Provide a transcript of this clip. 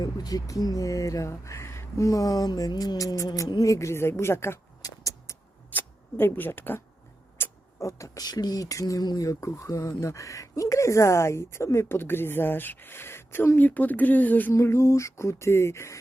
Uciekiniera. Mamy. Nie gryzaj, buziaka. Daj buziaczka. O tak ślicznie, moja kochana. Nie gryzaj. Co mnie podgryzasz? Co mnie podgryzasz, maluszku ty?